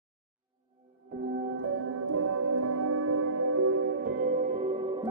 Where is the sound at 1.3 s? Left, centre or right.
Right.